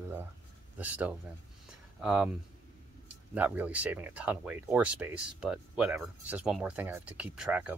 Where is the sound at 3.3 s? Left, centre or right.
Centre.